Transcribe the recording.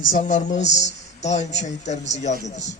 İnsanlarımız daim şəhidlərimizi yad edir.